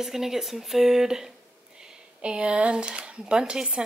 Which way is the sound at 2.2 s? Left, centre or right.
Right.